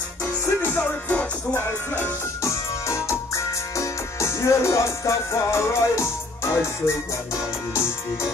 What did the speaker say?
Sin is a reproach to all flesh. Yeah, Rastafari. I say, why man you live in